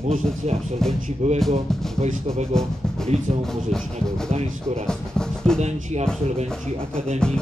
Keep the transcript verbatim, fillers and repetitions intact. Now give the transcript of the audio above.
Muzycy, absolwenci byłego Wojskowego Liceum Muzycznego w Gdańsku oraz studenci, absolwenci Akademii.